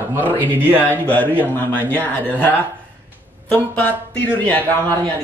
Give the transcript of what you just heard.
Ini dia, ini baru yang namanya adalah tempat tidurnya, kamarnya.